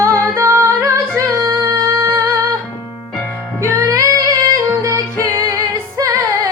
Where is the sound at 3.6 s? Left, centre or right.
Right.